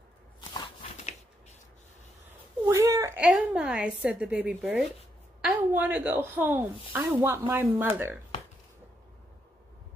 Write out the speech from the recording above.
Where am I? Said the baby bird. I want to go home. I want my mother.